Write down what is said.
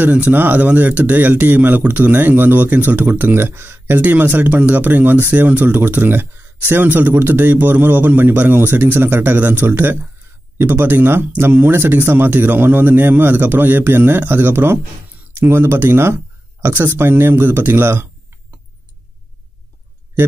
இருந்துச்சுன்னா அதை வந்து எடுத்துகிட்டு LTE மேலே கொடுத்துக்கின்னு இங்கே வந்து ஓகேன்னு சொல்லிட்டு கொடுத்துங்க. LTE மேலே செலக்ட் பண்ணதுக்கப்புறம் இங்கே வந்து சேவ்னு சொல்லிட்டு கொடுத்துருங்க. சேவ்னு சொல்லிட்டு கொடுத்துட்டு இப்போ ஒரு முறை ஓப்பன் பண்ணி பாருங்கள் உங்கள் செட்டிங்ஸ் எல்லாம் கரெக்டாக இருக்குதான்னு சொல்லிட்டு. இப்போ பார்த்தீங்கன்னா நம்ம மூணே செட்டிங்ஸ் தான் மாற்றிக்கிறோம். ஒன்று வந்து நேமு, அதுக்கப்புறம் APN, அதுக்கப்புறம் இங்கே வந்து பார்த்தீங்கன்னா access point name இருக்குது பார்த்தீங்களா.